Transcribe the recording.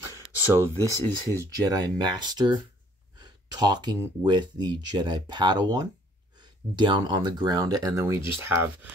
So this is his Jedi Master talking with the Jedi Padawan down on the ground, and then we just have